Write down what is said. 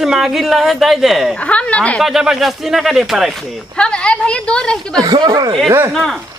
मांगी लहे दे दे। हम ना दे। हमका जबरदस्ती ना करे पड़े थे। हम, ए भैया, दूर रह के बात करो। ए, सुना।